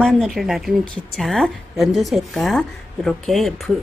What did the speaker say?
하늘을 나르는 기차 연두색과 이렇게.